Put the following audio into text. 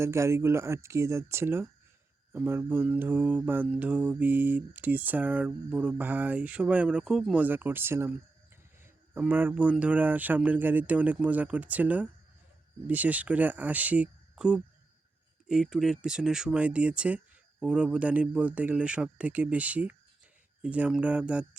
গাড়িগুলো আটকিয়ে যাচ্ছিল। আমার বন্ধু বান্ধবী, টিচার, বড় ভাই সবাই আমরা খুব মজা করছিলাম। আমার বন্ধুরা সামনের গাড়িতে অনেক মজা করছিল, বিশেষ করে আশিক খুব এই ট্যুরের পিছনে সময় দিয়েছে। ওর অবদানই বলতে গেলে সব থেকে বেশি। এই যে আমরা যাচ্ছি।